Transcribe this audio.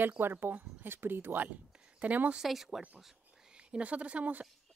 El cuerpo espiritual. Tenemos 6 cuerpos. Y nosotros hemos